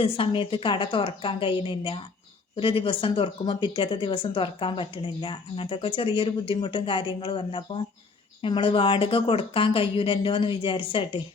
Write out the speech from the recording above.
സമയത്ത് കട തുറക്കാൻ കഴിയണില്ല. ഒരു ദിവസം തുറക്കുമ്പോൾ പിറ്റത്തെ ദിവസം തുറക്കാൻ പറ്റണില്ല. അങ്ങനത്തെയൊക്കെ ചെറിയൊരു ബുദ്ധിമുട്ടും കാര്യങ്ങളും വന്നപ്പോൾ നമ്മൾ വാടക കൊടുക്കാൻ കഴിയൂലല്ലോ എന്ന് വിചാരിച്ചിട്ട്.